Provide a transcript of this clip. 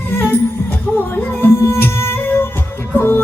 ขอแล้ว เก็บทรง